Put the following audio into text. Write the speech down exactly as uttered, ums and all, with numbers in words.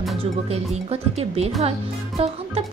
যুবকের লিঙ্গ থেকে বের হয় তখন তা।